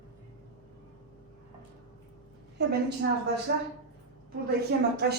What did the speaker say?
Hemen içine arkadaşlar burada 2 yemek kaşığı.